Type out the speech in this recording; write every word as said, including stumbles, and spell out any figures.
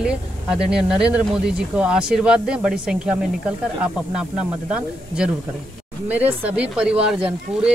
लिए आदरणीय नरेंद्र मोदी जी को आशीर्वाद दें। बड़ी संख्या में निकलकर आप अपना अपना मतदान जरूर करें। मेरे सभी परिवारजन पूरे।